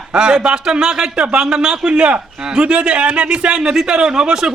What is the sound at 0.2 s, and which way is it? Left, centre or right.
A man's voice, centre.